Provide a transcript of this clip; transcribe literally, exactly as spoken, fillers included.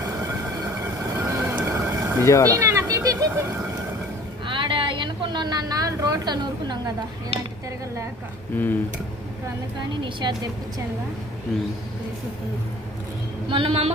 విజయవాడ. తీ నాన్న, తీ, తీ, తీ, తీ. ఆడ వెనుకున్న నాన్న రోట్లో నూరుకున్నాం కదా, ఇలాంటి తిరగలేక. ఉమ్, ఇప్పుడు అందుకని నిషాద్ తెప్పించానుగా. ఉమ్. మొన్న మా అమ్మ.